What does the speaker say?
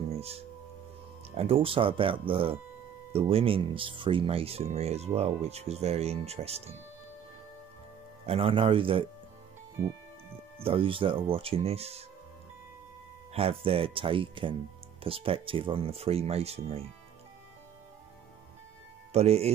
And also about the women's Freemasonry as well, which was very interesting. And I know that those that are watching this have their take and perspective on the Freemasonry, but it